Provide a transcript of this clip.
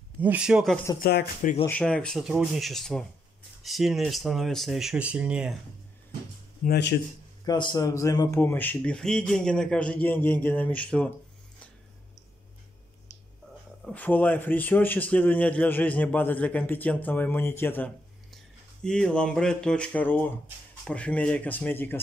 Ну все, как-то так. Приглашаю к сотрудничеству. Сильные становятся еще сильнее. Значит, касса взаимопомощи Бифри, деньги на каждый день, деньги на мечту. For Life Research, исследования для жизни, БАДы для компетентного иммунитета. И lambre.ru, парфюмерия, косметика.